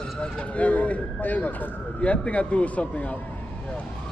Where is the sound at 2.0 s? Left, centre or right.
Left.